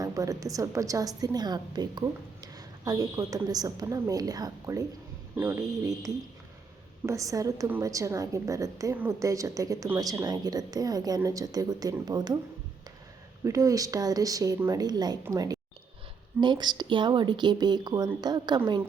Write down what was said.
ಬರುತ್ತೆ. ಸ್ವಲ್ಪ ಜಾಸ್ತಿನೇ ಹಾಕಬೇಕು. ಹಾಗೆ ಕೊತ್ತಂಬರಿ ಸೊಪ್ಪನ್ನು ಮೇಲೆ ಹಾಕ್ಕೊಳ್ಳಿ. ನೋಡಿ, ಈ ರೀತಿ ಬಸ್ಸಾರು ತುಂಬ ಚೆನ್ನಾಗಿ ಬರುತ್ತೆ. ಮುದ್ದೆ ಜೊತೆಗೆ ತುಂಬ ಚೆನ್ನಾಗಿರುತ್ತೆ. ಹಾಗೆ ಅನ್ನದ ಜೊತೆಗೂ ತಿನ್ಬೋದು. ವಿಡಿಯೋ ಇಷ್ಟ ಆದರೆ ಶೇರ್ ಮಾಡಿ, ಲೈಕ್ ಮಾಡಿ. ನೆಕ್ಸ್ಟ್ ಯಾವ ಅಡುಗೆ ಬೇಕು ಅಂತ ಕಮೆಂಟ್.